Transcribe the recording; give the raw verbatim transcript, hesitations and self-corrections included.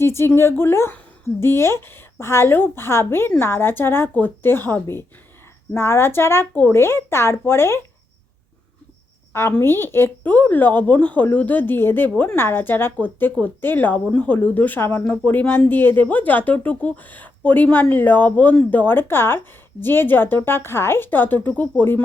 চিচিঙ্গেগুলো দিয়ে ভালোভাবে নাড়াচাড়া করতে হবে। নাড়াচাড়া করে তারপরে আমি একটু লবণ হলুদও দিয়ে দেব। নাড়াচাড়া করতে করতে লবণ হলুদও সামান্য পরিমাণ দিয়ে দেব। যতটুকু পরিমাণ লবণ দরকার, যে যতটা খায় ততটুকু পরিমাণ।